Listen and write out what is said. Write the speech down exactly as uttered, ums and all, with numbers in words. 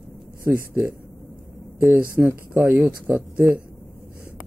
スイスでエーエスの機械を使って。